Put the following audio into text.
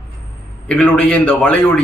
எங்களுடைய இந்த வலையொலி.